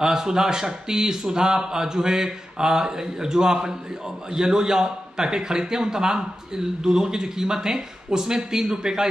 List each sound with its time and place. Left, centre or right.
0.0 s a man's voice: centre